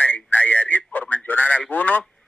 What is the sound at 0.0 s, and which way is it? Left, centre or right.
Whistling, left.